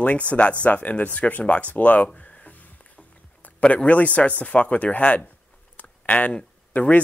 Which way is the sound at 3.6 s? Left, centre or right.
Left.